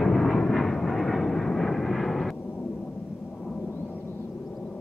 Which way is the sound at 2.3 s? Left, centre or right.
Left.